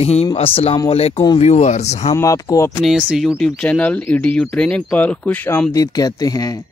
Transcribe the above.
अस्सलाम वालेकुम व्यूअर्स, हम आपको अपने इस YouTube channel EDU training पर खुश आमदीद कहते हैं।